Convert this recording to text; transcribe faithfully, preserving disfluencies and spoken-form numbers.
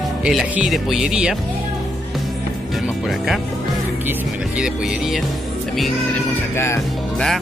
El ají de pollería. Tenemos por acá, riquísimo el ají de pollería. También tenemos acá la